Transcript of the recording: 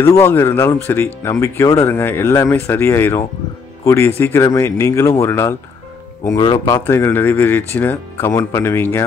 எதுவாக இருந்தாலும் சரி, நம்பிக்கையோடு இருங்க, எல்லாமே சரியாயிரும். கூடிய சீக்கிரமே நீங்களும் ஒரு நாள் உங்களோட பிரார்த்தனைகள் நிறைவேறிடுச்சுன்னு கமெண்ட் பண்ணுவீங்க.